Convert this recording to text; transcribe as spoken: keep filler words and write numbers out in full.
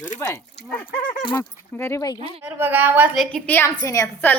गरीब आहे. मग गरीब आहे का? तर बघा वाजले किती आमचे आता चाल.